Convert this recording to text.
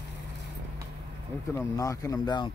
Look at them knocking them down.